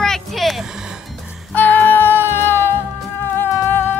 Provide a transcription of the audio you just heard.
Direct hit. Oh!